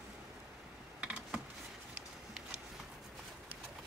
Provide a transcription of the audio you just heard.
(no speech)